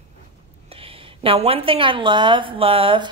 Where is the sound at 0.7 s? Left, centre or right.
Right.